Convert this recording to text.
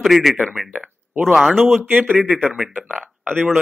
Pre determined, ஒரு அணுவுக்கே pre டிட்டர்மின்டுன்னா அது இவ்வளவு.